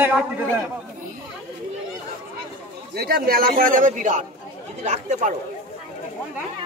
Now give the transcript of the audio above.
এটা মেলা করা যাবে বিরাট, যদি রাখতে পারো।